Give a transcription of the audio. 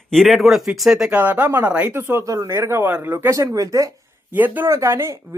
ఈ రేట్ కూడా ఫిక్స్ అయితే కాదట. మన రైతు సోదరులు నేరుగా వారి లొకేషన్కి వెళ్తే ఎద్దులను కానీ.